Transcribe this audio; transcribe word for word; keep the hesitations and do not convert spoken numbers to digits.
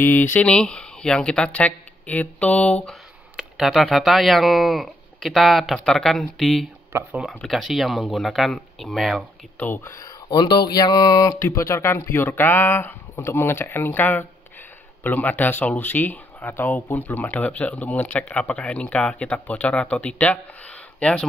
Di sini yang kita cek itu data-data yang kita daftarkan di platform aplikasi yang menggunakan email gitu. Untuk yang dibocorkan Bjorka, untuk mengecek N I K belum ada solusi ataupun belum ada website untuk mengecek apakah N I K kita bocor atau tidak ya.